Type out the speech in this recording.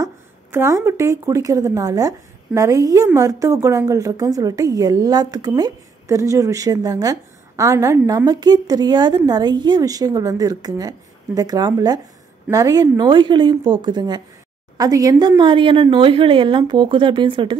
கிராம்பு டீ குடிக்கிறதுனால நிறைய மருத்துவ குணங்கள் இருக்குன்னு சொல்லிட்டு எல்லாத்துக்குமே தெரிஞ்ச ஒரு விஷயந்தாங்க. ஆனால் நமக்கே தெரியாத நிறைய விஷயங்கள் வந்து இருக்குங்க. இந்த கிராம்புல நிறைய நோய்களையும் போக்குதுங்க. அது எந்த மாதிரியான நோய்களை எல்லாம் போக்குது அப்படின்னு சொல்லிட்டு.